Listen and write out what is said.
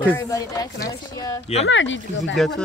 Everybody that I can wish you. Yeah. I'm ready to go back.